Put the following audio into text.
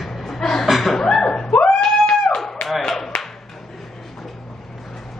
Woo! All right.